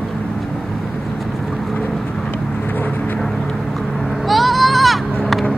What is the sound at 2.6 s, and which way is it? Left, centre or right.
Vehicle, left.